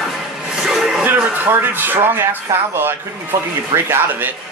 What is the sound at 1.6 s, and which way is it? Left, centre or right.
Speech, right.